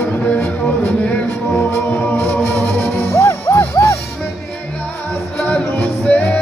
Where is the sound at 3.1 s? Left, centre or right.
Left.